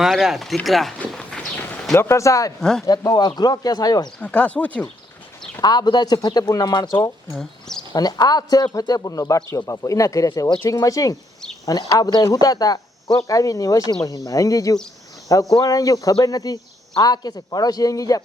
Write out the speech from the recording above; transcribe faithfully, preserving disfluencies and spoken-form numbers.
મારા દીકરા, ડોક્ટર સાહેબ, હા? એક બહુ અઘરો કેસ આવ્યો છે. કા શું થયું? આ બધા છે ફતેપુરના માણસો અને આ છે ફતેપુરનો બાઠિયો બાપો. એના ઘરે છે વોશિંગ મશીન અને આ બધા હુતા હતા, કોક આવીને વોશિંગ મશીનમાં હંગી ગયું. હવે કોણ હંગ્યું ખબર નથી. આ કે છે પડોશી હંગી ગયા.